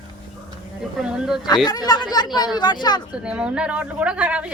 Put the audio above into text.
ఇప్పుడు ముందు వచ్చే వర్షాలు వస్తుంది. ఉన్న రోడ్లు కూడా ఖరాబ్.